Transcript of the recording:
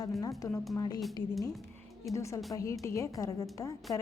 ಅದನ್ನು ತುಣುಕು ಮಾಡಿ ಇಟ್ಟಿದ್ದೀನಿ. ಇದು ಸ್ವಲ್ಪ ಹೀಟಿಗೆ ಕರಗುತ್ತೆ.